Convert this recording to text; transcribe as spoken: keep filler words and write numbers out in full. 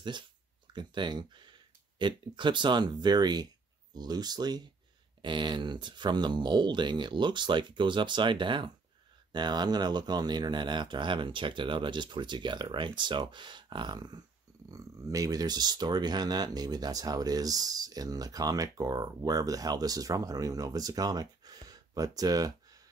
This fucking thing, it clips on very loosely, and from the molding, it looks like it goes upside down. Now, I'm gonna look on the internet after. I haven't checked it out. I just put it together, right? So, um, maybe there's a story behind that. Maybe that's how it is in the comic or wherever the hell this is from. I don't even know if it's a comic. But, uh,